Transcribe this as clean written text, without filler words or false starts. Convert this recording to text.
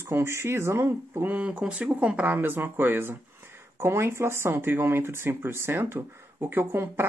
Com X, eu não consigo comprar a mesma coisa. Como a inflação teve um aumento de 100%, o que eu comprava